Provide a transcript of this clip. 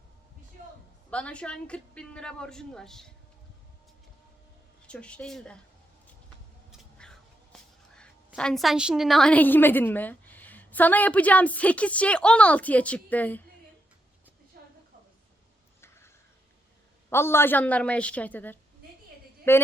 Bir şey olmaz. Bana şu an 40 bin lira borcun var. Hiç hoş değil de. Sen şimdi nane yemedin mi? Sana yapacağım 8 şey 16'ya çıktı. Vallahi jandarmaya şikayet eder. Ne diye edecek?